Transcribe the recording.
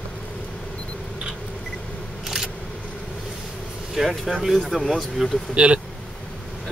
Cat family is the most beautiful. ये ले।